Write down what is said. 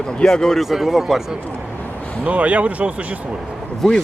Я говорю как глава партии. Ну, а я говорю, что он существует. Вы.